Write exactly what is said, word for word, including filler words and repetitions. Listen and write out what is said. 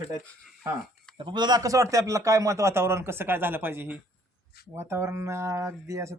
हा, तर पप्पू दादा, कसं वाटतंय आपल्याला? काय मत, वातावरण कसं काय झालं पाहिजे ही? वातावरण अगदी असं.